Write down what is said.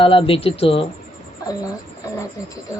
তাআলা ব্যতীত। আল্লাহ তাআলা ব্যতীত।